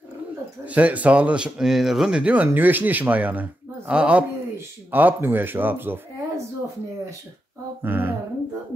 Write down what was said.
Şey, sağlığı rind değil mi? Nêweş nîyê şima yanî? Ap nêweş o, ap zof. Ez zof nêweş o. Ap mi ra rind o,